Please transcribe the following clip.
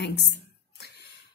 Thanks.